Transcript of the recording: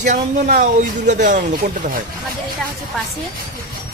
আনন্দ না ওই দুর্গাতে আনন্দ, কোনটাতে হয়? আমাদের এটা হচ্ছে পাশে।